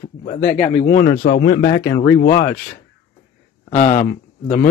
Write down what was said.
That got me wondering, so I went back and rewatched the